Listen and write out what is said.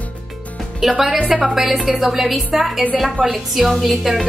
Lo padre de este papel es que es doble vista, es de la colección Glitter.